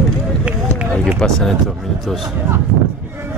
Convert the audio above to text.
A ver qué pasa en estos minutos.